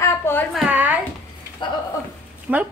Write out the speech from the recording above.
Apple, mahal? Oo. Mahal.